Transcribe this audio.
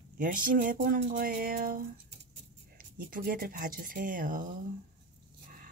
열심히 해보는 거예요. 이쁘게들 봐주세요.